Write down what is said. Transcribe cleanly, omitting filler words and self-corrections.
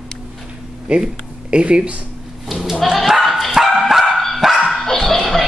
Hey, Phoebes.